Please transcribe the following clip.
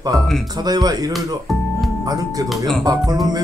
ぱ課題はいろいろあるけど、やっぱこのメ